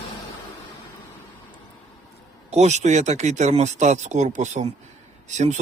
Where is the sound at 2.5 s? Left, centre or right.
Right.